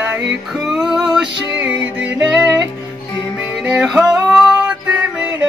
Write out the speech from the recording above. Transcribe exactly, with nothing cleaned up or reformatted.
खुसी दिने तिमी नै हो, तिमी।